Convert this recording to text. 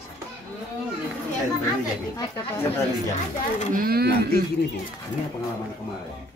Sentralnya dijamin. Sentralnya dijamin. Nanti gini Bu, ini pengalaman kemarin.